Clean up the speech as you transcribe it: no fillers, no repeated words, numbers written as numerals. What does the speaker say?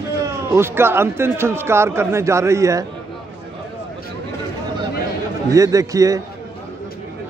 उसका अंतिम संस्कार करने जा रही है। ये देखिए।